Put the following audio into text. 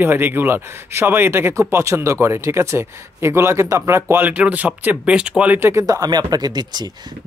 হয় রেগুলার, সবাই এটাকে খুব পছন্দ করে, ঠিক আছে। এগুলা কিন্তু আপনারা কোয়ালিটির মধ্যে সবচেয়ে বেস্ট কোয়ালিটি কিন্তু আমি আপনাকে দিচ্ছি।